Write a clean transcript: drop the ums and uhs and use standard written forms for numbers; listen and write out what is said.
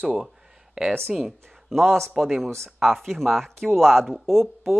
É sim, nós podemos afirmar que o lado oposto